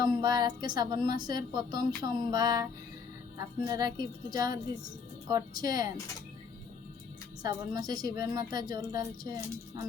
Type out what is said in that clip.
সোমবার, আজকে শ্রাবণ মাসের প্রথম সোমবার। আপনারা কি পূজা করছেন? শ্রাবণ মাসে শিবের মাথায় জল ঢালছেন?